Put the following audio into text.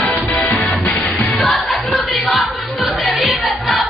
Хто закрутить лампочку, землі.